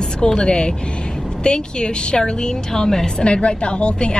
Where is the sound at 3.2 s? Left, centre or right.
Left.